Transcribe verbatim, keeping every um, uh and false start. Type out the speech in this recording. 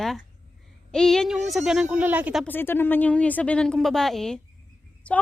Eh, yan yung sabihanan kong lalaki. Tapos ito naman yung sabihanan kong babae. So,